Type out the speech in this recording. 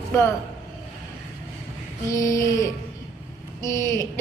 B I I.